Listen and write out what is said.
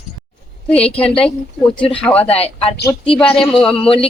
তো এইখানটায় প্রচুর হাওয়া দেয়, আর প্রতিবারে মল্লিক।